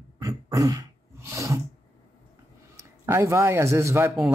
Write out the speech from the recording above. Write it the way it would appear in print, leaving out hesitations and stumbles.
Aí vai, às vezes vai para um